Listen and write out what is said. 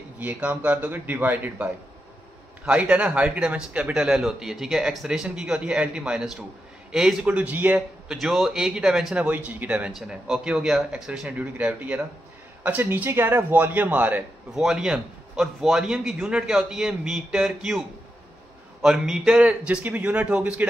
ये काम कर दोगे, divided by height है ना, हाइट की dimension capital L होती है, ठीक है। एक्सेलरेशन की क्या होती है, L T minus 2। A is equal to G है, तो जो ए की डायमेंशन है वही जी की डायमेंशन है। ओके हो गया, acceleration due to gravity है ना। अच्छा नीचे क्या आ रहा है, वॉल्यूम आ रहा है, वॉल्यूम, और वॉल्यूम की यूनिट क्या होती है, मीटर क्यूब, और मीटर जिसकी भी यूनिट होगी उसकी।